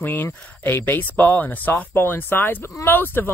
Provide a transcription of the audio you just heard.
Between a baseball and a softball in size, but most of them